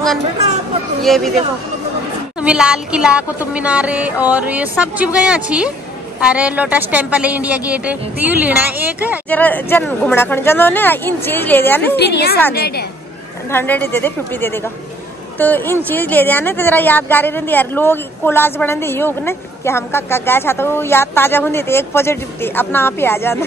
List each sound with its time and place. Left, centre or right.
1.0 s speech: centre
2.4 s speech: centre
12.0 s a woman's voice: left
13.5 s speech: centre